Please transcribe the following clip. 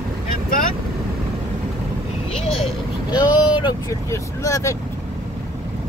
Having fun? Yes. Oh, don't you just love it?